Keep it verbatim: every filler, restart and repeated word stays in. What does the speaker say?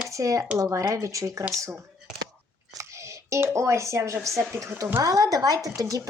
Ловаре «Відчуй красу». І ось я вже все підготувала. Давайте тоді.